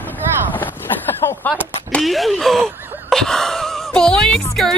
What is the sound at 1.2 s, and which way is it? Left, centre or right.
Speech, left.